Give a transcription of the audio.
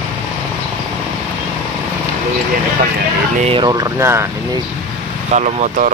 Ini yang depan ya. Ini rollernya. Ini kalau motor